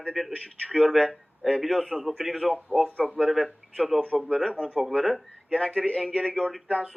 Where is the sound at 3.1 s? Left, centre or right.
Centre.